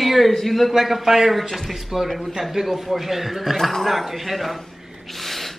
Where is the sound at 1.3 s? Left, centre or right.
Centre.